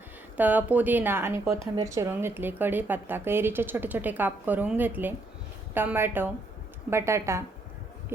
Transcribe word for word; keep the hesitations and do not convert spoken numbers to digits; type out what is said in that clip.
तर पुदिना आणि कोथिंबीर चिरून घेतली, कढीपत्ता, कैरीचे छोटे छोटे काप करून घेतले, टोमॅटो, बटाटा.